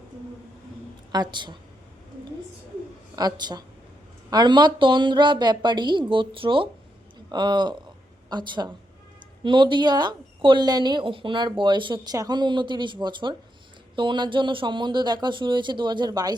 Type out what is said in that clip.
আচ্ছা আচ্ছা। আর মা তন্দ্রা ব্যাপারী গোত্র, আচ্ছা, নদিয়া কল্যাণী। ওনার বয়স হচ্ছে এখন 29 বছর। তো ওনার জন্য সম্বন্ধ দেখা শুরু হয়েছে 2022।